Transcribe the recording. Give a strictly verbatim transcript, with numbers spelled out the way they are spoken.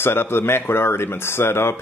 Set up the Mac had already been set up.